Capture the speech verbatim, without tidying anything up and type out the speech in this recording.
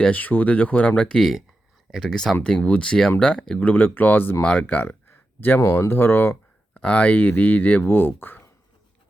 শুরুতে যখন আমরা কি একটা কি সামথিং বুঝি আমরা, এগুলো বলে ক্লজ মার্কার। যেমন ধরো, I read a book.